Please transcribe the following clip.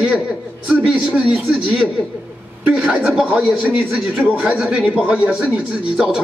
自闭是不是你自己？对孩子不好也是你自己，最后孩子对你不好也是你自己造成。